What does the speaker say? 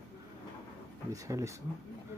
বিচাৰি লৈছোঁ।